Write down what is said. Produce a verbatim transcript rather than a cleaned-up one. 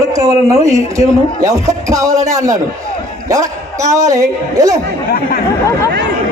కావాలన్నావా? ఏమన్నా ఎవరికి కావాలని అన్నాను. ఎవరికి కావాలి? వెళ్ళు.